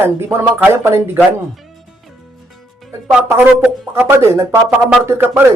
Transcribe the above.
Hindi mo naman kayang panindigan. Nagpapakarupok ka pa din, nagpapakamartir ka pa rin.